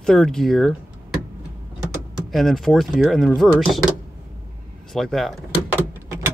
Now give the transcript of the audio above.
Third gear, and then fourth gear, and then reverse. It's like that.